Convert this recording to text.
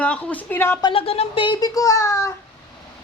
Ako, pinapalaga ng baby ko ah.